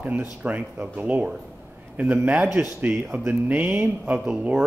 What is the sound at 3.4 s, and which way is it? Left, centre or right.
Speech, right.